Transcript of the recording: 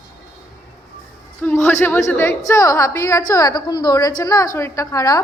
তুমি বসে বসে দেখছো, হাঁপিয়ে গেছো, এতক্ষণ দৌড়েছে না, শরীরটা খারাপ।